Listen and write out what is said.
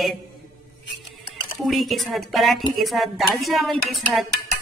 पूड़ी के साथ, पराठे के साथ, दाल चावल के साथ।